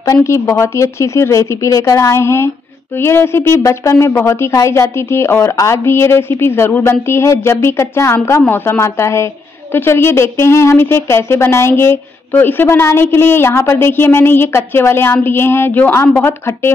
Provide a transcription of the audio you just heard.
बचपन की बहुत ही अच्छी सी रेसिपी लेकर आए हैं। तो ये रेसिपी बचपन में बहुत ही खाई जाती थी और आज भी ये रेसिपी ज़रूर बनती है जब भी कच्चा आम का मौसम आता है। तो चलिए देखते हैं हम इसे कैसे बनाएंगे। तो इसे बनाने के लिए यहाँ पर देखिए मैंने ये कच्चे वाले आम लिए हैं, जो आम बहुत खट्टे।